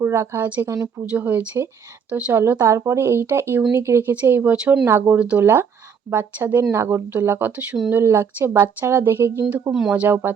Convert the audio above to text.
রাখা আছে, এখানে পুজো হয়েছে। তো চলো তারপরে এইটা ইউনিক রেখেছে এই বছর নাগরদোলা, বাচ্চাদের নাগরদোলা কত সুন্দর লাগছে, বাচ্চারা দেখে কিন্তু খুব মজাও পাচ্ছে।